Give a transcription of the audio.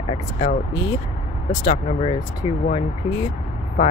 XLE. The stock number is 21P5.